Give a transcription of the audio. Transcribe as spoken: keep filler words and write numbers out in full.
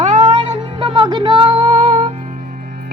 আনন্দমগ্ন।